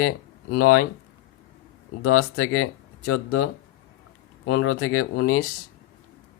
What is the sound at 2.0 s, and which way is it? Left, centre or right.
Speech, left.